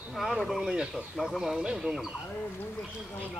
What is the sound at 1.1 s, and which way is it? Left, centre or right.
Speech, centre.